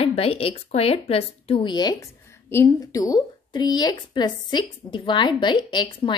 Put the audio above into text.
By x squared plus 2x into 3x plus 6 divide by x.